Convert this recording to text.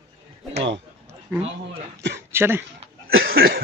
हाँ। चलें।